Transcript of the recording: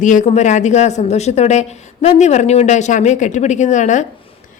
ഇത് കേൾക്കുമ്പോൾ രാധിക സന്തോഷത്തോടെ നന്ദി പറഞ്ഞുകൊണ്ട് ശ്യാമയെ കെട്ടിപ്പിടിക്കുന്നതാണ്.